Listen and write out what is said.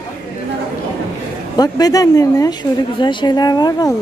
Bak bedenlerine, şöyle güzel şeyler var vallahi.